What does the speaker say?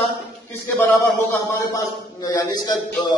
किसके बराबर होगा हमारे पास, यानी इसका।